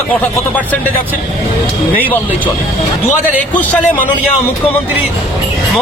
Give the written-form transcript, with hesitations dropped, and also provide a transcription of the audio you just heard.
কত পার্সেন্টেজ আছে? নেই বললেই চলে। 2021 সালে মাননীয় মুখ্যমন্ত্রী।